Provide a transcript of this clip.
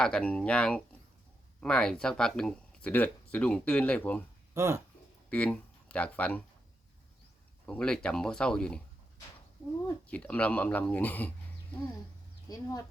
ากันย่างมาอีกสักพักหนึ่งสะเดือดสะดุ้งตื่นเลยผม เออ ตื่นจากฝัน ผมก็เลยจำบ่เศร้าอยู่นี่ โอ้ย คิดอำลำอำลำอยู่นี่ เออเห็นฮอด